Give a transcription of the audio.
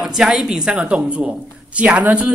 甲、乙、丙三个动作，甲呢就是。